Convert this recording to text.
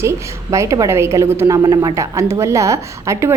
బయటపడవేయగలుగుతున్నాం అన్నమాట. అందువల్ల అటువంటి